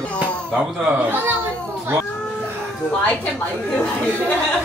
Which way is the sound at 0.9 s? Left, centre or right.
Right.